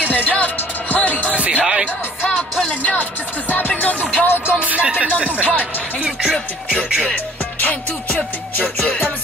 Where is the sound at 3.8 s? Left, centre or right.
Left.